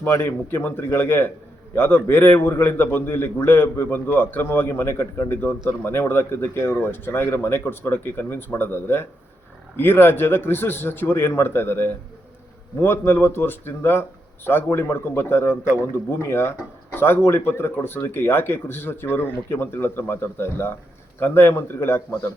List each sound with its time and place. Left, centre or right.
0.1 s speech: left